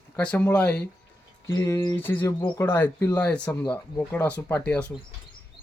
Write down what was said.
कशामुळं आहे की हिचे जे बोकड आहेत, पिल्लं आहेत, समजा बोकड असो पाटी असो.